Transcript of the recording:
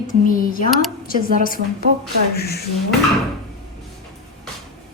Мія. Зараз вам покажу.